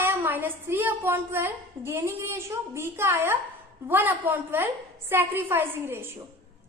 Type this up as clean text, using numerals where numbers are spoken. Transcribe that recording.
आया -3/12 gaining ratio, B का आया 1/12 सैक्रिफाइसिंग रेशियो।